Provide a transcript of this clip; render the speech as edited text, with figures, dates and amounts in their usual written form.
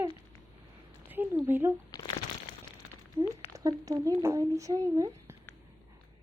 ใช่หนูไหมลูก คนตัวน้อยๆนี่ใช่ไหม?